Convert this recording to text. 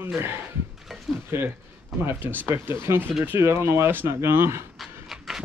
Okay, I'm gonna have to inspect that comforter too. I don't know why that's not gone.